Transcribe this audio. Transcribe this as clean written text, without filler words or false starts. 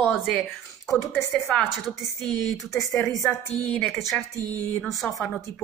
Con tutte ste facce, tutte ste risatine che certi, non so, fanno tipo.